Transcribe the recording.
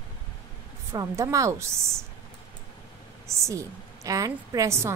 from the mouse. See, and press on.